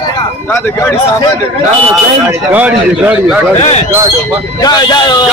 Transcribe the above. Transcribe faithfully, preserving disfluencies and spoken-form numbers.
دا د ګاډي سامان دی. ګاډي دی، ګاډي ګاډي.